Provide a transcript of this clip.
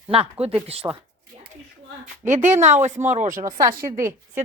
На, куди пішла? Я пішла. Іди на ось мороженое. Саш, іди. Сідай.